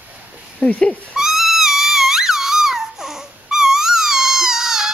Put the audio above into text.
Who's this?